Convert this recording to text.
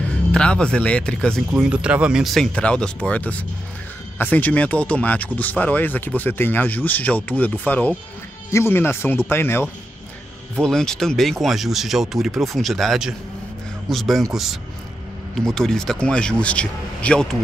Travas elétricas, incluindo o travamento central das portas, acendimento automático dos faróis, aqui você tem ajuste de altura do farol, iluminação do painel, volante também com ajuste de altura e profundidade, os bancos do motorista com ajuste de altura.